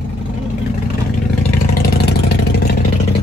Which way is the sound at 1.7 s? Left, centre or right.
Left.